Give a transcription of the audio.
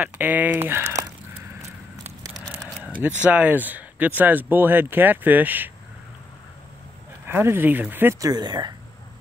A good size bullhead catfish. How did it even fit through there?